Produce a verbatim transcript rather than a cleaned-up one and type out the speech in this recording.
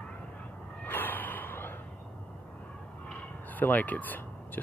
I feel like it's just